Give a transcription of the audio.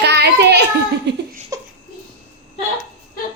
काय ते?